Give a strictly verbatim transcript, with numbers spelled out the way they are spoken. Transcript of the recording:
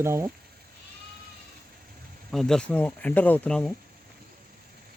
మనం దర్శనం ఎంటర్ అవుతున్నాము.